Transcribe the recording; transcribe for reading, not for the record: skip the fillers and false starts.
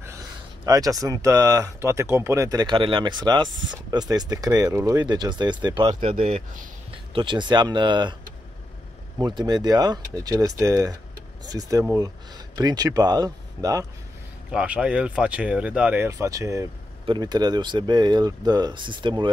Aici sunt toate componentele care le-am extras. Ăsta este creierul lui, deci ăsta este partea de tot ce înseamnă multimedia, deci el este sistemul principal, da? Așa, el face redarea, el face permiterea de USB, el dă sistemului.